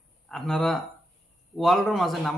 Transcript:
আপনারা ওয়ার্ল্ডর মাঝে।